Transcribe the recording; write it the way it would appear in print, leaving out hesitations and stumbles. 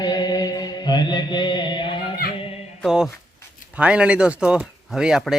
તો ફાઇનલી દોસ્તો, હવે આપણે.